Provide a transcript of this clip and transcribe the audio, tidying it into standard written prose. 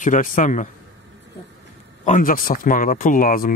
Fikirləşsənmi? Ancaq satmaqda pul lazımdır.